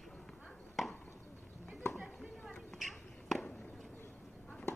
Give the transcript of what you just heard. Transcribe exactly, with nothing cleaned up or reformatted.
हाँ? ये तो स्टेप्स लेने वाली थी ना।